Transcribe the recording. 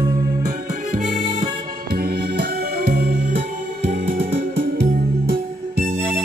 (no speech)